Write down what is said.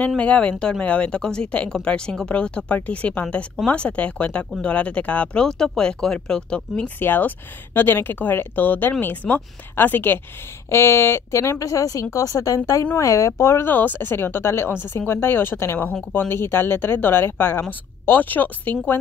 El mega evento. El mega evento consiste en comprar 5 productos participantes o más. Se te descuenta $1 de cada producto. Puedes coger productos mixeados, no tienes que coger todos del mismo. Así que tienen precio de $5.79 por 2, sería un total de $11.58. Tenemos un cupón digital de $3, pagamos $8.58.